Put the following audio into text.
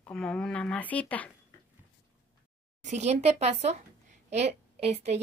Como una masita. Siguiente paso,